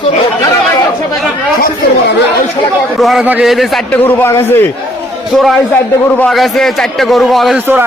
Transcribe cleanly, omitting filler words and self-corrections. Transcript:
থাকে এই যে চারটে গরু পাওয়া গেছে চোরাই, চারটে গরু পাওয়া গেছে, চারটে গরু পাওয়া গেছে চোরাই।